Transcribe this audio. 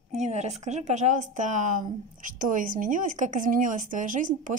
Нина, расскажи, пожалуйста, что изменилось, как изменилась твоя жизнь после